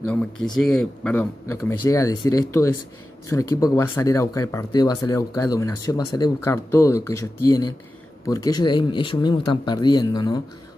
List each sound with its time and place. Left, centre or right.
0.0 s speech: centre